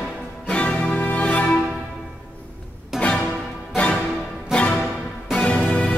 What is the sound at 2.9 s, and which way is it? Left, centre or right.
Music, centre.